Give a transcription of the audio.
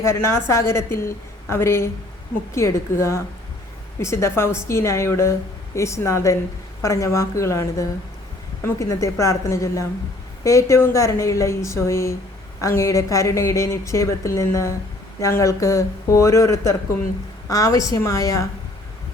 കരുണാസാഗരത്തിൽ അവരെ മുക്കിയെടുക്കുക. വിശുദ്ധ ഫൗസ്റ്റീനായോട് യേശുനാഥൻ പറഞ്ഞ വാക്കുകളാണിത്. നമുക്കിന്നത്തെ പ്രാർത്ഥന ചൊല്ലാം. ഏറ്റവും കരുണയുള്ള ഈശോയെ, അങ്ങയുടെ കരുണയുടെ നിക്ഷേപത്തിൽ നിന്ന് ഞങ്ങൾക്ക് ഓരോരുത്തർക്കും ആവശ്യമായ